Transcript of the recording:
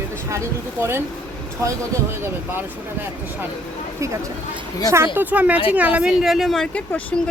এটা শাড়ি যদি করেন 6 গজে হয়ে যাবে, 1200 টাকা একটা শাড়ি। ঠিক আছে। ঠিক আছে? 7 ও 6 ম্যাচিং, আলামিন রেলওয়ে মার্কেট, পশ্চিম।